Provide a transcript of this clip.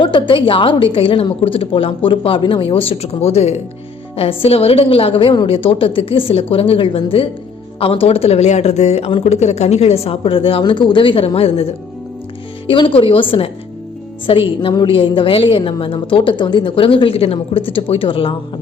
தோட்டத்தை யாருடைய கையில நம்ம கொடுத்துட்டு போகலாம் பொறுப்பா அப்படின்னு அவன் யோசிச்சுட்டு இருக்கும்போது, சில வருடங்களாகவே அவனுடைய தோட்டத்துக்கு சில குரங்குகள் வந்து அவன் தோட்டத்தில் விளையாடுறது, அவன் கொடுக்குற கனிகளை சாப்பிட்றது அவனுக்கு உதவிகரமாக இருந்தது. இவனுக்கு ஒரு யோசனை, சரி நம்மளுடைய இந்த வேலையை நம்ம தோட்டத்தை வந்து இந்த குரங்குகள் கிட்ட நம்ம கொடுத்துட்டு போயிட்டு வரலாம்.